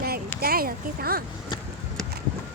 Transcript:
네, 이제 여기서.